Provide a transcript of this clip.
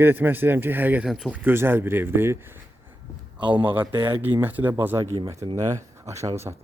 Qeyd etmək istəyirəm ki, həqiqətən çox gözəl bir evdir. Almağa dəyər, qiyməti də bazar qiymətində aşağı satılır.